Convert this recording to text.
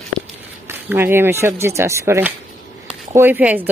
মারিয়ামে সবজি চাষ করে। কই পেঁয়াজ?